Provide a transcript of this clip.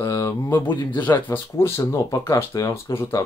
Мы будем держать вас в курсе, но пока что я вам скажу так.